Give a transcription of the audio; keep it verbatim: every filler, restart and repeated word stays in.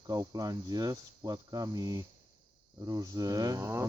W Kauflandzie z płatkami róży. No.